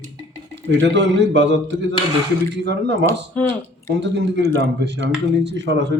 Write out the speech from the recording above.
এটা তো এমনি বাজার থেকে যারা বেশি বিক্রি করে না মাছ, কোনটা কিনতে গেলে দাম বেশি। আমি তো নিচ্ছি সরাসরি।